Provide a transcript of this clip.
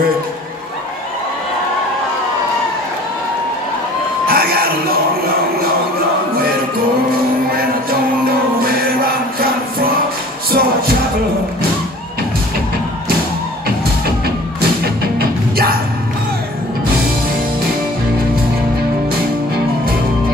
I got a long, long, long, long way to go, and I don't know where I'm coming from, so I travel on. Yeah!